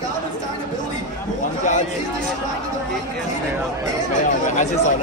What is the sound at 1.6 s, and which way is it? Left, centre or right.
Chatter, left.